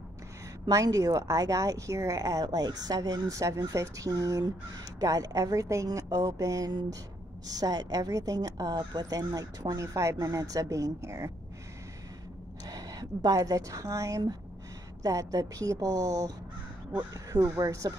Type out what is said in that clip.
Mind you, I got here at like 7, 7:15, got everything opened, set everything up within like 25 minutes of being here. By the time that the people who were supposed